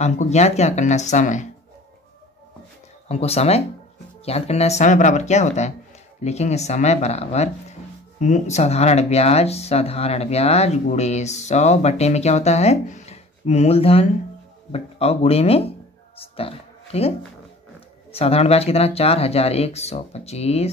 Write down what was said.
हमको ज्ञात क्या करना है, समय, हमको समय ज्ञात करना है। समय बराबर क्या होता है, लिखेंगे समय बराबर साधारण ब्याज गुणे 100 बटे में क्या होता है, मूलधन और गुणे में स्तर, ठीक है। साधारण ब्याज कितना, 4125।